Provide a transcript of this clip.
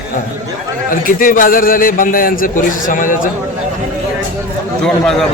आता किती बाजार झाले बंद यांचं कुरेशी समाजाचं? दोन बाजार.